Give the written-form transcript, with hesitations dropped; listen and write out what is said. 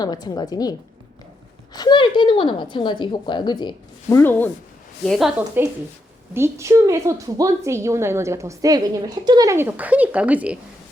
마찬가지니? 하나를 떼는 거나 마찬가지 효과야, 그지? 물론 얘가 더 세지. 리튬에서 두 번째 이온화 에너지가 더 세. 왜냐면 핵전하량이 더 크니까, 그지?